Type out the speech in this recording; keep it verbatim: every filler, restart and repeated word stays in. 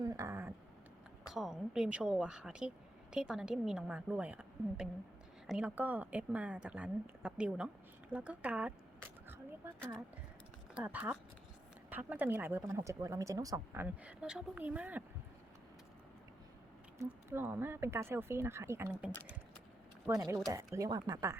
อ่า ของ Dream Show อะค่ะที่ที่ตอนนั้นที่มีน้องมาร์คด้วยอะอืมเป็นอันนี้เราก็ F มาจากร้านรับดิวเนาะแล้วก็การ์ดเขาเรียกว่าการ์ด อ่าพับ พับมันจะมีหลายเวอร์ประมาณ หกเจ็ด เวอร์เรามีเจโน่สองอัน เราชอบรูปนี้มาก เนอะหล่อมากเป็นการ์ดเซลฟี่นะคะ อีกอันหนึงเป็น เวอร์ไหนไม่รู้แต่เรียกว่าหมาป่า